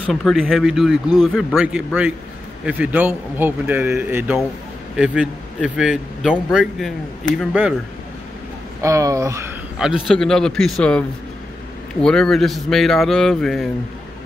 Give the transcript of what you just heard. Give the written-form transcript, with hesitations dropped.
Some pretty heavy duty glue. If it break, it break. If it don't, I'm hoping that it don't. If it don't break, then even better. I just took another piece of whatever this is made out of and